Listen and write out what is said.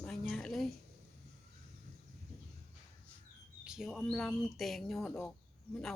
อาญะเลย เขียวอำลำแตกยอดออก มันเอา